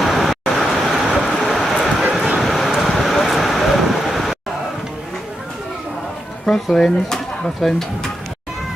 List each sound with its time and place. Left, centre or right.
0.0 s vehicle: centre
1.3 s a sound: centre
2.1 s vehicle: centre
6.4 s speech: centre